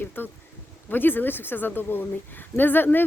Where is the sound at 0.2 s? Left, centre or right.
Left.